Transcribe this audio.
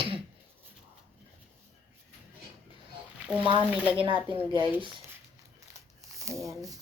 Umami, lagyan natin, guys. Ayan.